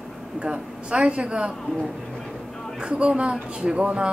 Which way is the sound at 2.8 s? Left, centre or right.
Right.